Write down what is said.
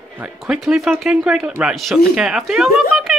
Right, quickly, fucking quickly. Right, shut the gate after you.